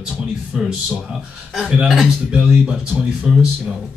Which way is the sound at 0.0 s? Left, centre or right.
Centre.